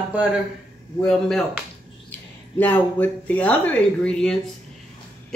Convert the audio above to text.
Butter will melt. Now with the other ingredients,